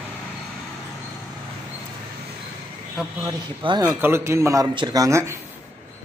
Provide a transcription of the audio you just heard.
அப்பாடி, இப்போ க்ளீன் பண்ண ஆரம்பிச்சிருக்காங்க.